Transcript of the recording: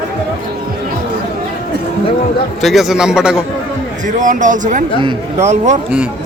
ঠিক আছে, নাম্বারটা কো। 0177 44।